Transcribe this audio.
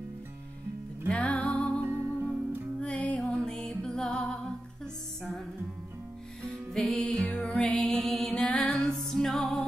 But now they only block the sun. They rain and snow.